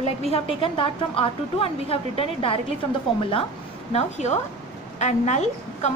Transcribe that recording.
Like we have taken that from R22 and we have written it directly from the formula. Now here a null